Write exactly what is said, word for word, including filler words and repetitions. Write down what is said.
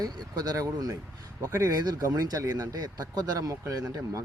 ఎక్కువ ధర కూడా ఉన్నాయి. ఒకటి రైతులు గమనించాలి ఏంటంటే, తక్కువ ధర మొక్కలు ఏంటంటే మగ.